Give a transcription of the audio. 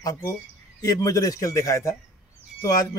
आपको F major scale दिखाया था। तो आज मैं।